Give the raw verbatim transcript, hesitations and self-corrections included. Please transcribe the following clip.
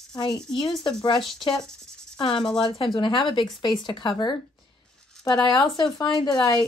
I use the brush tip um, a lot of times when I have a big space to cover, but I also find that I